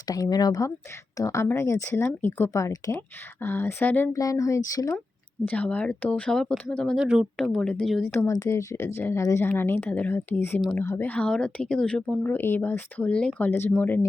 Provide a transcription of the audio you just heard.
টাইমের অভাব। তো আমরা গেছিলাম ইকো পার্কে। সাডেন প্ল্যান হয়েছিল যাওয়ার। তো সবার প্রথমে তোমাদের রুটটা বলে দিই, যদি তোমাদের যাদের জানা নেই তাদের হয়তো ইজি মনে হবে। হাওড়া থেকে 215 এই বাস ধরলে কলেজ মোড়ে।